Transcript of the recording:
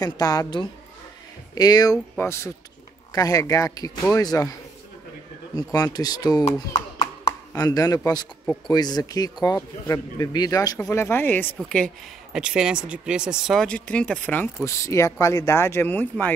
Sentado. Eu posso carregar aqui coisa, ó. Enquanto estou andando, eu posso pôr coisas aqui, copo para bebida. Eu acho que eu vou levar esse, porque a diferença de preço é só de 30 francos e a qualidade é muito maior.